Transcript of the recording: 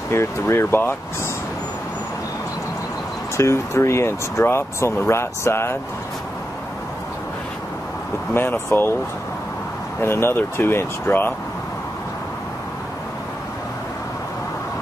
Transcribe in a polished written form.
Here at the rear box, 2 3-inch drops on the right side with manifold and another 2-inch drop.